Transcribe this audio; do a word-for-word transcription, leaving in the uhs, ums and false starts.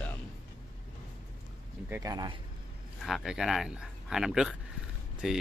Những cây cà này, hạt cây cà này hai năm trước thì.